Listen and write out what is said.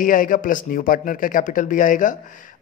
आएगा, plus new partner का capital भी आएगा।